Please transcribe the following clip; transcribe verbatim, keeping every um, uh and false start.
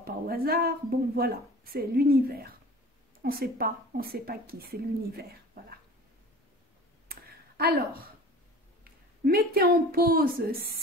Pas au hasard. Bon, voilà, c'est l'univers. On ne sait pas, on ne sait pas qui, c'est l'univers, voilà. Alors, mettez en pause.